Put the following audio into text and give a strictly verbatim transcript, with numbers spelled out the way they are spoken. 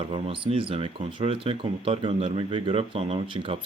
Performansını izlemek, kontrol etmek, komutlar göndermek ve görev planlamak için kapsamlı.